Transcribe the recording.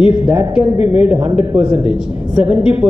If that can be made 100%, 70.